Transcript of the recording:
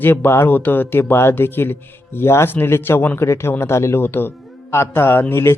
जे बाळ होतं ते बाळ देखील याच निलेश चव्हाणकडे ठेवण्यात आलेलं होतं. आता निलेश.